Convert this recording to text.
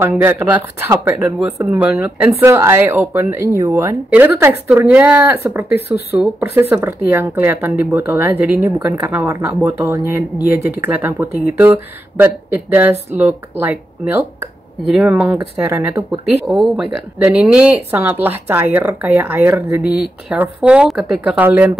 Enggak, karena aku capek dan bosen banget. And so I open a new one. Ini tuh teksturnya seperti susu, persis seperti yang kelihatan di botolnya. Jadi ini bukan karena warna botolnya dia jadi kelihatan putih gitu, but it does look like milk. Jadi memang cairannya tuh putih. Oh my God. Dan ini sangatlah cair kayak air. Jadi careful ketika kalian.